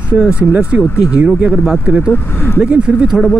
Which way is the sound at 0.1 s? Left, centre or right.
Right.